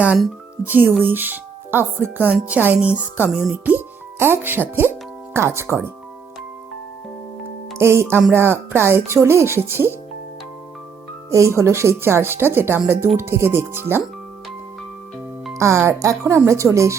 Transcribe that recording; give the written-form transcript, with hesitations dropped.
Jewish, African, Chinese community একসাথে কাজ করে। এই আমরা প্রায় চলে এসেছি। এই হলো সেই চার্চটা যেটা আমরা দূর থেকে দেখছিলাম। আর এখন আমরা চলে।